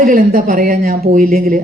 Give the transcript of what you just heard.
ആളുകൾ എന്താ പറയാ ഞാൻ പോയില്ലെങ്കിൽ?